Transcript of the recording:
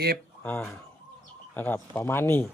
นะครับ ประมาณนี้